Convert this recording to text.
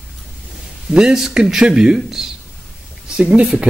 This contributes significantly.